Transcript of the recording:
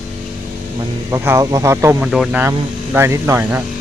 มันมะพร้าวต้มมันโดนน้ำได้นิดหน่อยนะ